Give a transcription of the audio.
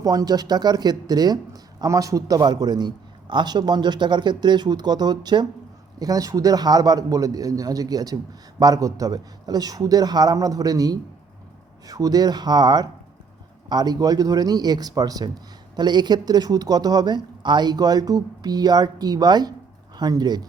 50 টাকার ক্ষেত্রে আমার সুদটা বার করে নিই। 850 টাকার ক্ষেত্রে সুদ কত হচ্ছে? এখানে সুদের হার বার বলে আছে, কি আছে, বার করতে হবে। তাহলে সুদের হার আমরা ধরে নিই, সুদের হার আর ইকুয়াল টু ধরে নিই এক্স পার্সেন্ট। তাহলে এক্ষেত্রে সুদ কত হবে? I equal to PRT by 100।